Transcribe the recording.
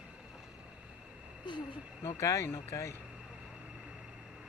No cae, no cae.